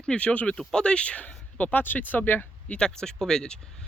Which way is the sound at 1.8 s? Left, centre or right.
Left.